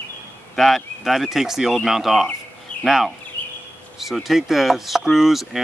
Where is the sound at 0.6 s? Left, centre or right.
Centre.